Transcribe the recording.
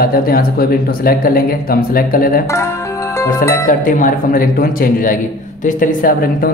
चाहते हैं तो यहाँ से कोई भी रिंगटोन सेलेक्ट कर लेंगे। तो हम सेलेक्ट कर लेते हैं और सेलेक्ट करते ही हमारे फ़ोन में रिंगटोन चेंज हो जाएगी। तो इस तरीके से आप रिंगटोन।